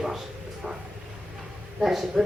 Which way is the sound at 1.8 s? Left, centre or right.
Centre.